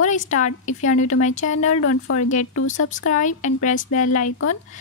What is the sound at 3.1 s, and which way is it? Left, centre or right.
A woman's voice, centre.